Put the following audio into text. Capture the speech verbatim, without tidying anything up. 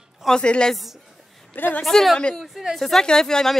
On se laisse. Peut-être c'est ça qui va me